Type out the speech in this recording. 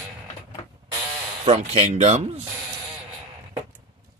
From Kingdoms.